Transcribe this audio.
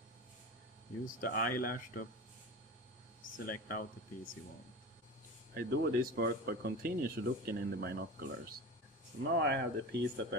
Use the eyelash to select out the piece you want. I do this work by continuously looking in the binoculars. So now I have the piece that I